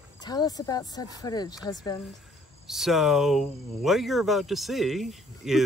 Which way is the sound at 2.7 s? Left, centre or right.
Centre.